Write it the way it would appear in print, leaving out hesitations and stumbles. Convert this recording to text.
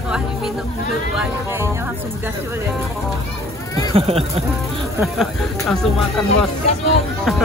Wah, ini minum dulu aja kayaknya langsung gas coba lihat. Langsung makan, bos. Gas, bos.